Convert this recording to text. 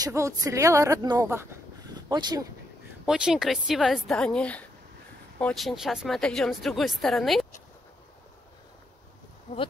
Чего уцелело родного. Очень, очень красивое здание. Очень. Сейчас мы отойдем с другой стороны. Вот.